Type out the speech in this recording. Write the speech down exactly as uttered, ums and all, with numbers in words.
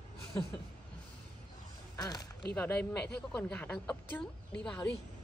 À, đi vào đây mẹ thấy có con gà đang ấp trứng, đi vào đi.